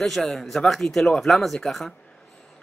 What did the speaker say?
שזבחתי את אלוהיו. למה זה ככה?